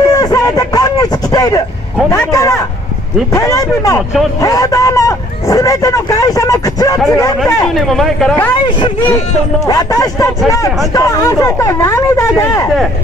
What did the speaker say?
されて今日来ている。だからテレビも報道も全ての会社も口をつぐんで、外資に私たちの血と汗と涙で。